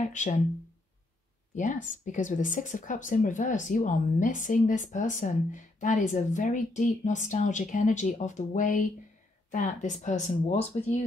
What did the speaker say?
Yes, because with the Six of Cups in reverse, you are missing this person. That is a very deep nostalgic energy of the way that this person was with you.